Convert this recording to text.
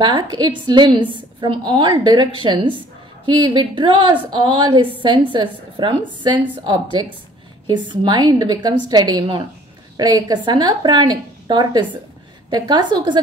Back its limbs from all directions, he withdraws all his senses from sense objects. His mind becomes steady. म्हूण म्हळ्यार एक सना प्राणी टॉर्टस, ते कासू कसो.